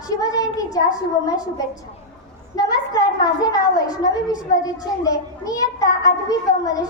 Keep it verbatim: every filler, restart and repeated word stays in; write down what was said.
शिवजयंतीच्या शुभमय शुभेच्छा. नमस्कार, माझे नाव वैष्णवी विश्वजित शिंदे. मी इयत्ता आठवी ब मध्ये.